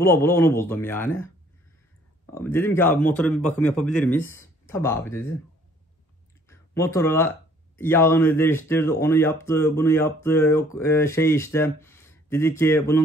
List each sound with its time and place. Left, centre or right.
0.0 s speech: centre
2.3 s a man's voice: centre
6.5 s speech: centre